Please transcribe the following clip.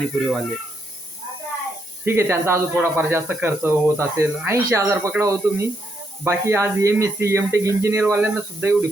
पाणीपुरीवाले. ठीक आहे, त्यांचा अजून थोडाफार जास्त खर्च होत असेल, 80,000 पकडा हो तुम्ही. बाकी आज MSc MTech इंजिनियरवाल्यांना सुद्धा एवढी.